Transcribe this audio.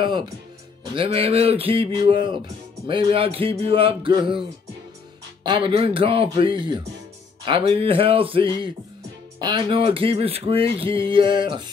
Up, and then maybe it'll keep you up. Maybe I'll keep you up, girl. I've been drinking coffee. I've been eating healthy. I know I keep it squeaky, yes.